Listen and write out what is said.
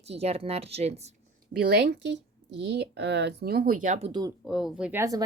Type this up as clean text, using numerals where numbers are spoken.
Ярнарт джинс. Біленький, і з нього я буду вив'язувати.